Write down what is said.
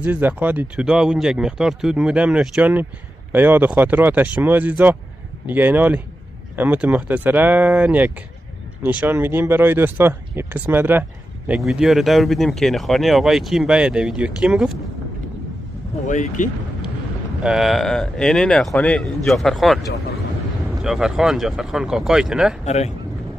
عزیز، در قاد تودا اونجا یک مقدار توت مودم نوش جان به یاد و خاطرات از شما عزیزا. دیگه اینالی همو تو مختصرا یک نشان میدیم برای دوستا یک قسمت را، یک ویدیو رو دور بدیم که این خانه آقای کیم باید ویدیو. کی می‌گفت؟ آقای کی؟ اینه نه، خانه جعفر خان. جعفر خان، جعفر خان کاکای تو نه؟ آره.